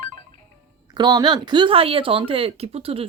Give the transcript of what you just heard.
그러면 그 사이에 저한테 기프트를